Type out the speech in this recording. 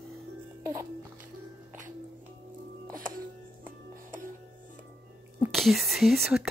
¿Qué es eso?